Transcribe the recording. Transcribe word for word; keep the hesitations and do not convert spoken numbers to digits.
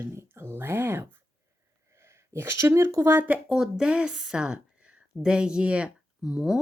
Лев. Якщо міркувати Одеса, де є море,